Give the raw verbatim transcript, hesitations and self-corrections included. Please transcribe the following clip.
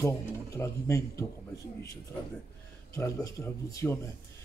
Un tradimento, come si dice tra, tra la traduzione.